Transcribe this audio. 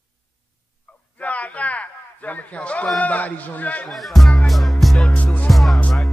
I'ma catch 30 bodies on this one. You know what to do this time, right?